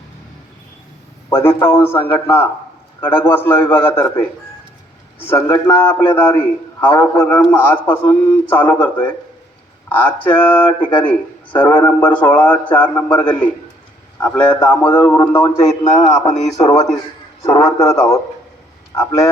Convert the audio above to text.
पतितपावन संघटना खडकवासला विभागातर्फे संघटना आपल्या दारी हा उपक्रम आजपासून चालू करतोय. आजच्या ठिकाणी survey number 16, 4 number गल्ली, आपल्या दामोदर वृंदावनच्या इथनं आपण ही सुरुवात करत आहोत. आपल्या.